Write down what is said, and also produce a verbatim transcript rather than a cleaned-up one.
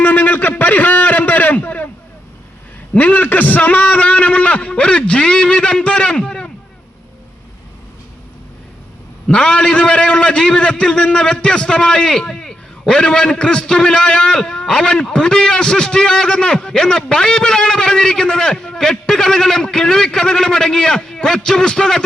നിങ്ങൾക്ക് പരിഹാരം തരും. നിങ്ങൾക്ക് സമാധാനമുള്ള ഒരു ജീവിതം തരും. നാളിതുവരെയുള്ള ജീവിതത്തിൽ നിന്ന് വ്യത്യസ്തമായി ഒരുവൻ ക്രിസ്തുവിലായാൽ അവൻ പുതിയ സൃഷ്ടിയാകുന്നു എന്ന് ബൈബിളാണ് പറഞ്ഞിരിക്കുന്നത്. കെട്ടുകഥകളും കിഴവിക്കഥകളും അടങ്ങിയ കൊച്ചു പുസ്തകത്തിൽ.